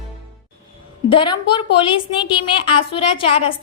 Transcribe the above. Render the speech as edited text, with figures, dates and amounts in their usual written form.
ધરમપુર પોલીસની ટીમે આસુરા ચાર રસ્તા.